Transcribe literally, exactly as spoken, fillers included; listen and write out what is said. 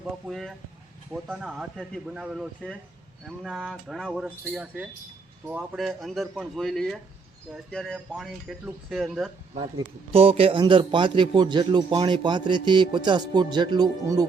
બાપુએ પોતાના હાથેથી બનાવેલો છે. એમના ઘણા વર્ષ થયા છે. તો આપણે અંદર પણ જોઈ લઈએ કે અત્યારે પાણી કેટલું છે અંદર. તો કે અંદર પાંત્રીસ ફૂટ જેટલું પાણી, પાંત્રીસથી પચાસ ફૂટ જેટલું ઊંડું.